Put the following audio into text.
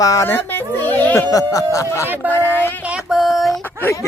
ปลาเนี่ย แม่สี แกเบย แกเบย